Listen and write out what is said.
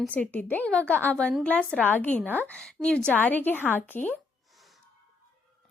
ನೆನೆಸಿಟ್ಟಿದ್ದೆ. ಇವಾಗ ಆ 1 ಗ್ಲಾಸ್ ರಾಗಿನ ನೀವು ಜಾರಿಗೆ ಹಾಕಿ.